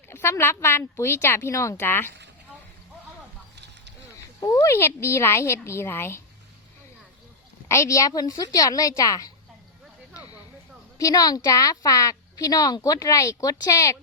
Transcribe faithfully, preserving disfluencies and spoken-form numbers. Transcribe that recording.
สำหรับหว่านปุ๋ยจ้าพี่น้องจ้า อุ้ยเฮ็ดดีหลายเฮ็ดดีหลาย ไอเดียเพิ่นสุดยอดเลยจ้า พี่น้องจ้าฝากพี่น้องกดไลค์กดแชร์